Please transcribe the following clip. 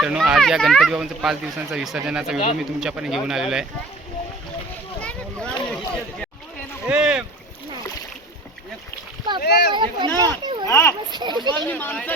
मित्रांनो, आज या गणपती बाबांचा 5 दिवसांचा विसर्जनाचा व्हिडिओ मी तुमच्यापर्यंत घेऊन आलेलो आहे.